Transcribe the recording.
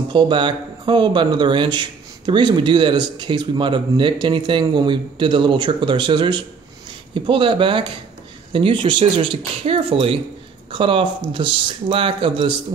Pull back, oh, about another inch. The reason we do that is in case we might have nicked anything when we did the little trick with our scissors. You pull that back, then use your scissors to carefully cut off the slack of this.